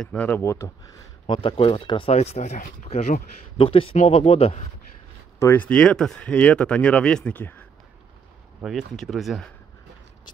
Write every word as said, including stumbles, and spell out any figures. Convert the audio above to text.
На работу. Вот такой вот красавец, давайте покажу. две тысячи седьмого года. То есть и этот, и этот, они ровесники. Ровесники, друзья.